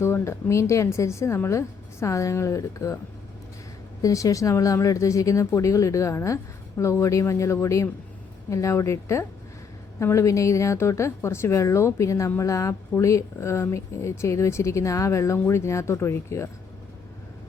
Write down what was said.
അതുകൊണ്ട് മീനിന്റെ അനുസരിച്ച് നമ്മൾ സാധനങ്ങൾ എടുക്കുക. അതിനുശേഷം നമ്മൾ എടുത്ത് വെച്ചിരിക്കുന്ന പൊടികൾ ഇടുകയാണ്. മുളക് പൊടിയും മഞ്ഞൾ പൊടിയും എല്ലാം കൂടി ഇട്ട് നമ്മൾ പിന്നെ ഇതിനകത്തോട്ട് കുറച്ച് വെള്ളവും പിന്നെ നമ്മൾ ആ പുളി ചെയ്ത് വെച്ചിരിക്കുന്ന ആ വെള്ളവും കൂടി ഇതിനകത്തോട്ട് ഒഴിക്കുക.